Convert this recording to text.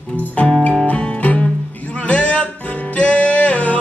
You let the devil.